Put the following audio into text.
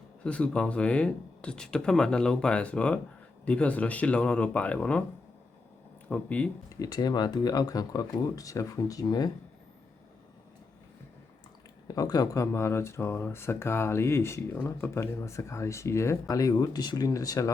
စုစုပေါင်းဆိုရင်တစ်ဖက်မှာနှစ်လုံးပါတယ်ဆိုတော့လေးဖက်ဆိုတော့ရှစ်လုံးလောက်တော့ပါတယ်ပေါ့နော်ဟုတ်ပြီဒီအထဲမှာသူ့ရဲ့အောက်ခံခွက်ကိုတစ်ချက်ဖွင့်ကြည့်မယ်အောက်ခံခွက်မှာတော့ကျွန်တော်စကာလေးတွေရှိတယ်ပေါ့နော်ပတ်ပတ်လည်မှာစကာတွေရှိတယ်အားလေးကိုတစ်ရှူလေးနဲ့တစ်ချက်လောက်။